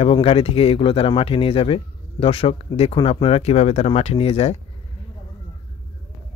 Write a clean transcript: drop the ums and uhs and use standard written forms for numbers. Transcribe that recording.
এবং গাড়ি থেকে এগুলো তারা মাঠে নিয়ে যাবে। দর্শক দেখুন আপনারা কিভাবে তারা মাঠে নিয়ে যায়।